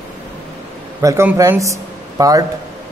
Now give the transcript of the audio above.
Welcome friends, part.